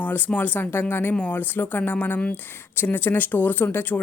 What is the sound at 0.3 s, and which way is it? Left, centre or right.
A woman's voice, left.